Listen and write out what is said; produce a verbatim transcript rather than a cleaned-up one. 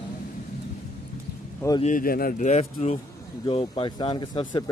और ये जो है ना ड्राइव थ्रू जो पाकिस्तान के सबसे।